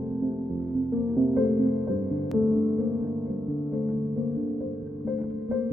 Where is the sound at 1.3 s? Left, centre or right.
Centre.